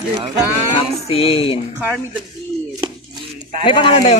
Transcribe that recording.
Okay. Maxine. Carmi the Bean. May pangalan ba yung